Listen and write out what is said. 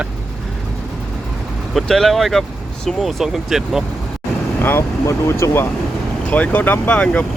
กดใจแล้วอ้อยครับซูโม่227เนาะ เอามาดูจังหวะ ถอยเข้าดำบ้างครับ